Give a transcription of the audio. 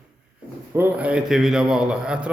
Bu həyət evi ilə bağlı. Ətraf.